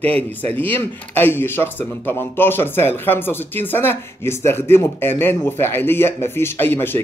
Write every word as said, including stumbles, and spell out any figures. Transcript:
تاني سليم، اي شخص من تمنتاشر سنة ل خمسة وستين سنة يستخدمه بأمان وفاعليه، مفيش اي مشاكل.